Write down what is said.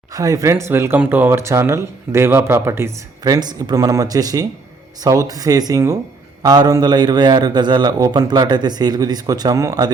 Hi friends, welcome to our channel Deva Properties. Friends, ఇప్పుడు మనం వచ్చేసి సౌత్ facing 626 గజాల ఓపెన్ ప్లాట్ అయితే సేల్కు తీసుకొచ్చాము. అది.